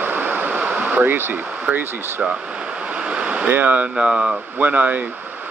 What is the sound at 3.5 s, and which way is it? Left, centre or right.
Speech, right.